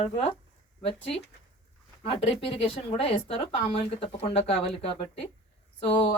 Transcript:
కూడా వచ్చి ఆ డ్రిప్ ఇరిగేషన్ కూడా వేస్తారు. పామ్ ఆయిల్కి తప్పకుండా కావాలి కాబట్టి. సో.